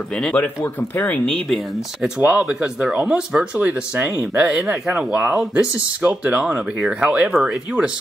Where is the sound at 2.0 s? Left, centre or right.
Centre.